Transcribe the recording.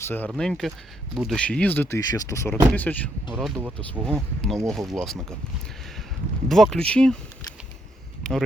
Все гарненьке, буде ще їздити і ще 140 тисяч радувати свого нового власника. Два ключі.